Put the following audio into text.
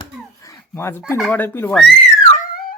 माझं पिलवाड आहे, पिलवाड.